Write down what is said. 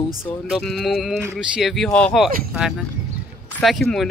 Uso ndo mumrushie vihoho. Hapana. Sitaki muone.